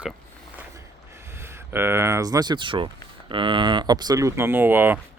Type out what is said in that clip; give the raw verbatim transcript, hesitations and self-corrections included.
Е, значить що? Е, абсолютно нова.